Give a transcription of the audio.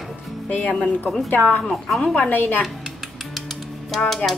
Thì mình cũng cho một ống vani nè, cho vào.